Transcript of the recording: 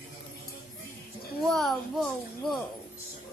Whoa, whoa, whoa.